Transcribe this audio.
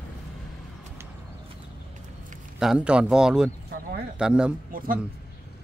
Tán tròn vo luôn. Tròn vo hết. Tán nấm. Một phân. Ừ.